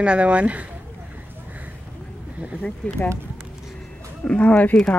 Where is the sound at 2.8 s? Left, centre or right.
Left.